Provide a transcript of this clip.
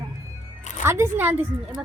আর this না, আর this না। এবার।